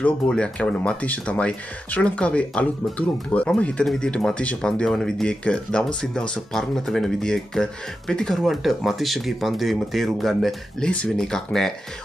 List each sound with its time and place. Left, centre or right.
0.0 s speech: centre